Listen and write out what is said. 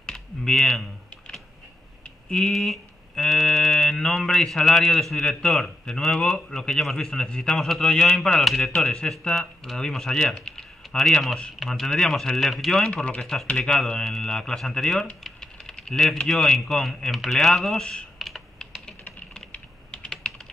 Bien. Y nombre y salario de su director. De nuevo, lo que ya hemos visto, necesitamos otro join para los directores. Esta la vimos ayer. Mantendríamos el left join, por lo que está explicado en la clase anterior. Left join con empleados.